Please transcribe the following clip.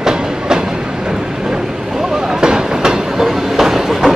(no speech)